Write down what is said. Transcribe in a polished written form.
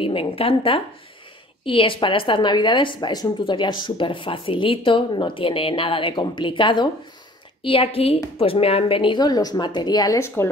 Me encanta y es para estas navidades, es un tutorial súper facilito, no tiene nada de complicado. Y aquí pues me han venido los materiales con